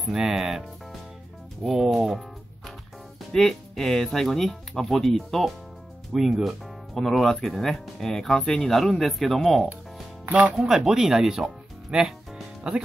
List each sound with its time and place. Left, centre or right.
0.0 s speech: centre
3.3 s speech: centre